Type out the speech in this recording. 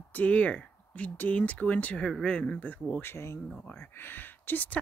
You deigned to go into her room with washing or just to